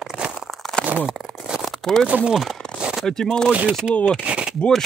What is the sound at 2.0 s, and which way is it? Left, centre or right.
Speech, right.